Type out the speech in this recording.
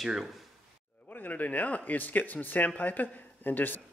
Material. What I'm going to do now is get some sandpaper and just